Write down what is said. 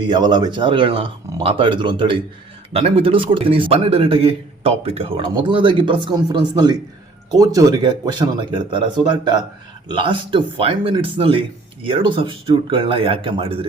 ಯಾವೆಲ್ಲ ವಿಚಾರಗಳನ್ನ ಮಾತಾಡಿದ್ರು ಅಂತೇಳಿ ನಾನು ನಿಮಗೆ ತಿಳಿಸ್ಕೊಡ್ತೀನಿ. ಬನ್ನಿ, ಡೈರೆಕ್ಟಾಗಿ ಟಾಪಿಕ್ ಹೋಗೋಣ. ಮೊದಲನೇದಾಗಿ ಪ್ರೆಸ್ ಕಾನ್ಫರೆನ್ಸ್ನಲ್ಲಿ ಕೋಚ್ ಅವರಿಗೆ ಕ್ವಶನ್ ಅನ್ನು ಕೇಳ್ತಾರೆ. So that last 5 ಮಿನಿಟ್ಸ್ನಲ್ಲಿ ಎರಡು ಸಬ್ಸ್ಟಿಟ್ಯೂಟ್ಗಳನ್ನ ಯಾಕೆ ಮಾಡಿದ್ರಿ?